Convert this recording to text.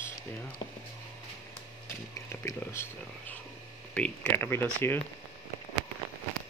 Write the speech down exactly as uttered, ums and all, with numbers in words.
There, caterpillars, there are big caterpillars here.